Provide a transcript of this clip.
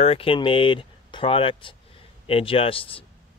American-made product, and just